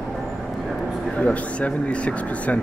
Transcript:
You have 76%